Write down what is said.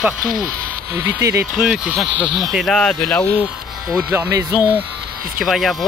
Partout, évitez les trucs, les gens qui peuvent monter là, de là-haut, au haut de leur maison, qu'est-ce qu'il va y avoir?